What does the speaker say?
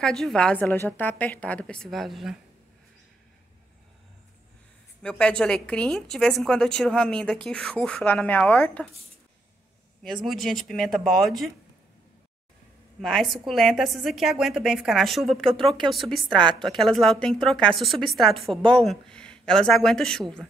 De vaso, ela já tá apertada pra esse vaso já. Meu pé de alecrim, de vez em quando eu tiro o raminho daqui, chucho lá na minha horta. Minhas mudinhas de pimenta bode. Mais suculenta, essas aqui aguentam bem ficar na chuva, porque eu troquei o substrato. Aquelas lá eu tenho que trocar. Se o substrato for bom, elas aguentam chuva.